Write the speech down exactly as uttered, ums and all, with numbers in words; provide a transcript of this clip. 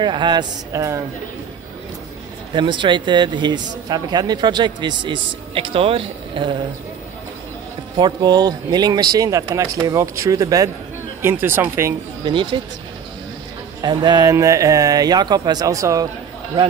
Has uh, demonstrated his Fab Academy project. This is Hector, uh, a portable milling machine that can actually walk through the bed into something beneath it. And then uh, Jakob has also run.